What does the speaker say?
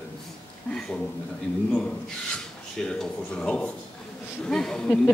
En begon met een enorme cirkel voor zijn hoofd.